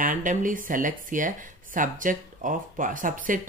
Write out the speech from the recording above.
Randomly selects a subset